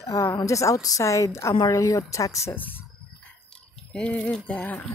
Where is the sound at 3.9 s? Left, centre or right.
Centre.